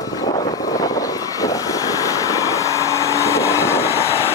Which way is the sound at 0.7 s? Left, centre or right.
Left.